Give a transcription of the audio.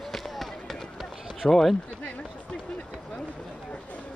She's trying.